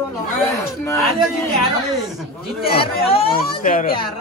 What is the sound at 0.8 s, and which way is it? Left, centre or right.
Speech, centre.